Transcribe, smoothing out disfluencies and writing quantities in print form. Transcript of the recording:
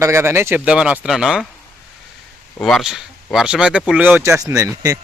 కదా అని చెప్దామని వస్తున్నాను. వర్షం అయితే ఫుల్గా వచ్చేస్తుందండి.